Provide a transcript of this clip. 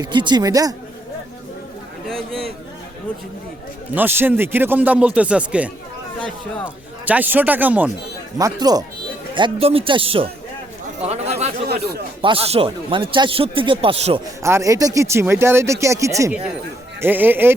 কি চিম এটা? নরসিংদী। কিরকম দাম বলতেছে আজকে? 400 টাকা মন মাত্র, একদমই 400, 500, মানে 400 থেকে 500। আর এটা কি চিম? এটা আর এটা কি একই চিম?